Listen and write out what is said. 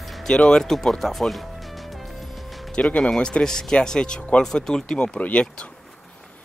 Quiero ver tu portafolio. Quiero que me muestres qué has hecho, cuál fue tu último proyecto.